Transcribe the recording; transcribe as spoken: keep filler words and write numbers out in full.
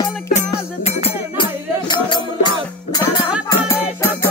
কাজ, তাদের নাই রে শরম লাজ, তারা পালে।